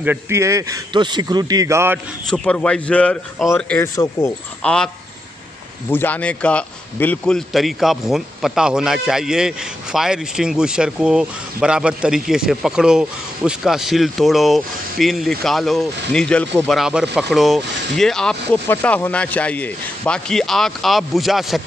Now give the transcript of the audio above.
घटती है तो security guard, supervisor और एसओ को आग बुझाने का बिल्कुल तरीका पता होना चाहिए। फायर एक्सटिंग्विशर को बराबर तरीके से पकड़ो, उसका सील तोड़ो, पिन निकालो, नीजल को बराबर पकड़ो, ये आपको पता होना चाहिए। बाकी आग आप बुझा सकते।